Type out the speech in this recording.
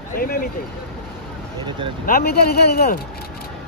सही मैम इधर। मैम इधर इधर इधर।